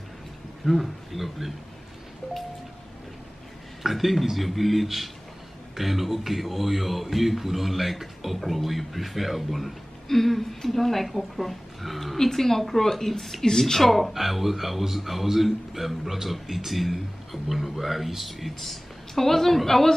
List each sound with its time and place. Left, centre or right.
0.7 s a man's voice: centre
3.8 s a man's voice: centre
12.2 s a woman's voice: centre
13.7 s a man's voice: centre